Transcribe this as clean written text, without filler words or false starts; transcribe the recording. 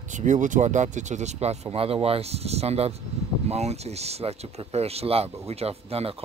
to be able to adapt it to this platform. Otherwise, the standard mount is like to prepare a slab, which I've done a